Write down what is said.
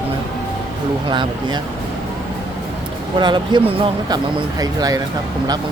มาฮารูฮาราแบบเนี้ย เวลาเราเที่ยวเมืองนอกแล้วกลับมาเมืองไทยทีไรนะครับ ผมรักเมือง